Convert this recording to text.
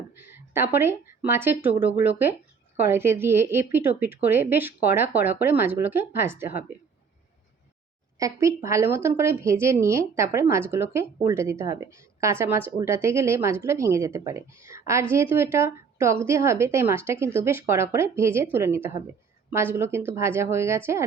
তারপরে মাছের টুকরোগুলোকে কড়াইতে দিয়ে এপিট ওপিট করে বেশ কড়া কড়া করে মাছগুলোকে ভাজতে হবে। এক পিঠ ভালো মতন করে ভেজে নিয়ে তারপরে মাছগুলোকে উল্টে দিতে হবে। কাঁচা মাছ উল্টাতে গেলে মাছগুলো ভেঙে যেতে পারে। আর যেহেতু এটা টক দিয়ে হবে, তাই মাছটা কিন্তু বেশ কড়া করে ভেজে তুলে নিতে হবে। মাছগুলো কিন্তু ভাজা হয়ে গেছে। আর